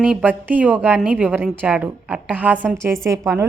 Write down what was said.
భక్తి యోగాన్ని వివరించాడు. అట్టహాసం చేసే పనులు.